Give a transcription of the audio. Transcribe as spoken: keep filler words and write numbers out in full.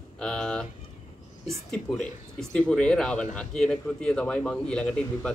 ස්තිපුරේ ස්තිපුරේ රාවණා කියන කෘතිය තමයි මං ඊළඟට ඉදිරිපත්.